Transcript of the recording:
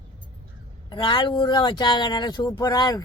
இறால் ஊறுகாய் வச்சாங்க, நல்லா சூப்பராக இருக்குது.